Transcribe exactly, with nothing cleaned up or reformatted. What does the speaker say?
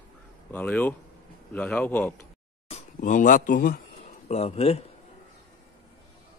Valeu, já já eu volto. Vamos lá, turma, pra ver.